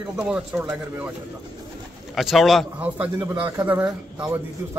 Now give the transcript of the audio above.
बहुत अच्छा उड़ा है घर में माशाअल्लाह। अच्छा उड़ा? हाँ, उस्ताद जी ने बुला रखा था, मैं दावत दी थी।